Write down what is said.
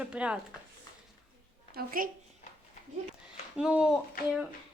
Прятка. Окей. Ну, і.